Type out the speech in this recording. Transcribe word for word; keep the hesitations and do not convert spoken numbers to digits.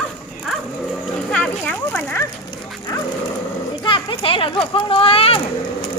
เอาสิข้าพี่หยังบ่บัดนะ เอา สิข้าไปใส่ละลูกของน้อง